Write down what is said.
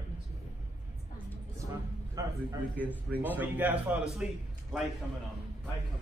It's fine. It's fine. All right. We can bring some, Moment you guys fall asleep, light coming on. Light coming.